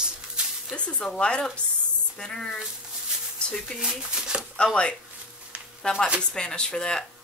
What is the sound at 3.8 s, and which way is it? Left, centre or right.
Speech, centre.